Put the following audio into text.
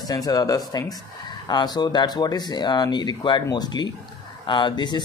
Sensor, other things. So that's what is required mostly. This is.